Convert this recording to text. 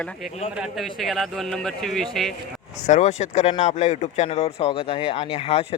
एक नंबर 2800 गेला, दोन नंबर 2400. सर्व शेतकऱ्यांना आपल्या यूट्यूब चॅनलवर स्वागत आहे आणि हा.